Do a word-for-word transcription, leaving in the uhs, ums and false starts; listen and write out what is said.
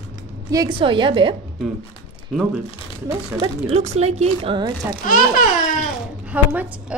Yegg soya, babe? Hmm. No, babe. No, but looks like yegg. Ah, chutney. How much?